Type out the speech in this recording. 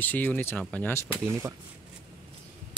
Isi unit senapannya seperti ini Pak.